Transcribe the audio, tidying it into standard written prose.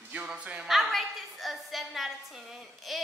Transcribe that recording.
You get what I'm saying, Mama? I rate this a 7 out of 10.